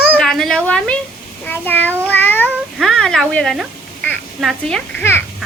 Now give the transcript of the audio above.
गाणं लावू आम्ही? हा, लावूया गाणं, नाचूया.